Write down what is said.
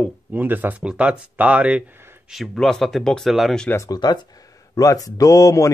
Unde să ascultați tare și luați toate boxele la rând și le ascultați. Luați două.